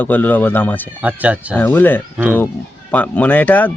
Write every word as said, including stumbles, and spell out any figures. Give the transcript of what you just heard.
কয়েলের আবার দাম আছে। আচ্ছা আচ্ছা। হ্যাঁ, বুঝলে তো, পা- মানে এটা।